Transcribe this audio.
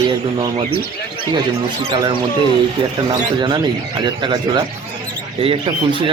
একদম নর্মাদি, ঠিক আছে, মুশকি কালারের মধ্যে। এই পেয়ারটার নাম তো জানা নেই, 1000 টাকা জোড়া। এই একটা ফুলশিরা।